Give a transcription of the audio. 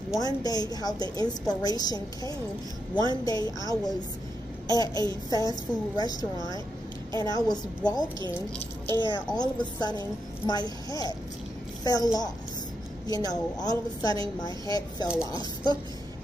One day, how the inspiration came, one day I was at a fast food restaurant and I was walking, and all of a sudden my hat fell off. You know, all of a sudden my hat fell off.